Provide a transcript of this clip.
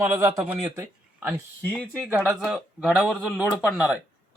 मला जाता पण येतंय. आणि ही जी घडावर जो लोड पडणार आहे.